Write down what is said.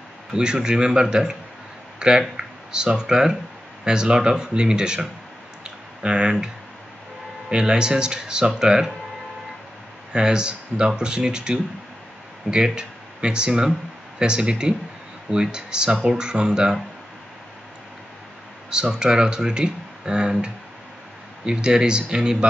We should remember that cracked software has a lot of limitation, and a licensed software has the opportunity to get maximum facility with support from the software authority, and if there is any bug.